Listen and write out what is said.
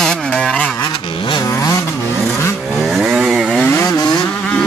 (no speech)